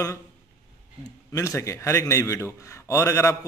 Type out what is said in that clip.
मिल सके हर एक नई वीडियो। और अगर आपको